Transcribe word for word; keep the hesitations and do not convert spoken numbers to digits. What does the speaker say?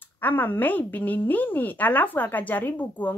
Ama maybe ni nini? Alafu akajaribu kuongea.